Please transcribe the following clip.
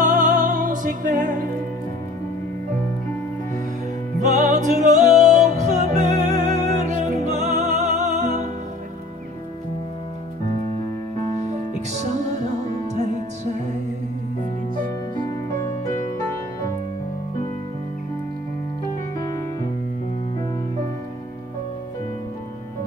Ik ben, wat er ook gebeuren mag, ik zal er altijd zijn.